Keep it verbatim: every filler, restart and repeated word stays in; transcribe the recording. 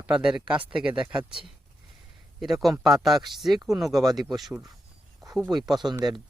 আপনাদের কাছ থেকে দেখাচ্ছি। এরকম পাতা যে কোনো গবাদি পশুর খুবই পছন্দের।